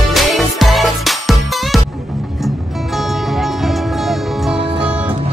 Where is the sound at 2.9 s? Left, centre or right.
Centre.